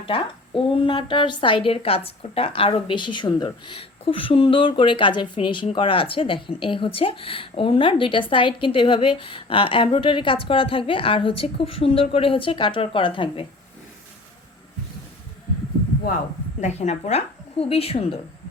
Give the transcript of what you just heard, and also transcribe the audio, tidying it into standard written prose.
ওড়নাটার সাইডের কাজটা আরও বেশি সুন্দর, খুব সুন্দর করে কাজের ফিনিশিং করা আছে। দেখেন এই হচ্ছে ওড়নার দুইটা সাইড কিন্তু এভাবে এমব্রয়ডারি কাজ করা থাকবে, আর হচ্ছে খুব সুন্দর করে হচ্ছে কাটওয়ার্ক করা থাকবে। ওয়াও, দেখেন আপুরা খুবই সুন্দর।